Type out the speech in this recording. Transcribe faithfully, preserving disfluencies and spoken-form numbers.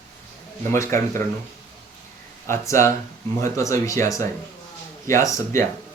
नमस्कार मित्रांनो, आजचा महत्त्वाचा विषय असा आहे की आज सध्या.